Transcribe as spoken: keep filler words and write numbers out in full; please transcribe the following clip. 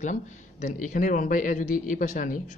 লিখলাম। দেন এখানে one by এ যদি এই পাশে আনি।